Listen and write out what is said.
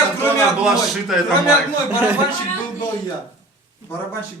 Кроме Антона была одной. сшита эта майка. Кроме одной, барабанщик был я. Барабанщик.